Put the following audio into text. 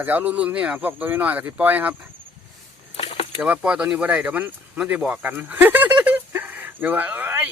จะเอารุ่นๆ นี่นะ พวกตัวน้อยๆ ก็สิปล่อยครับ แต่ว่าปล่อยตอนนี้บ่ได้ เดี๋ยวมันสิบอกกัน เดี๋ยวว่า เอ้ย